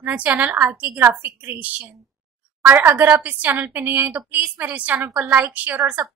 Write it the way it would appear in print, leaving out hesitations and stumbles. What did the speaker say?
अपना channel RK graphic creation. और अगर आप इस चैनल पे नए हैं तो प्लीज़ मेरे इस चैनल को लाइक, शेयर और सब्सक्राइब।